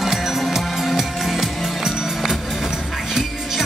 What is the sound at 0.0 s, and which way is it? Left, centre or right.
Music, centre.